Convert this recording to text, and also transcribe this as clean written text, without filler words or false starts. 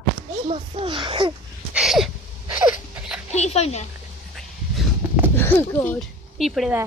It's my phone. Put your phone there. Oh God. You put it there.